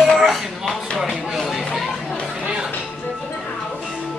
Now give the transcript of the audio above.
Horse riding abilities, mate. Sit down.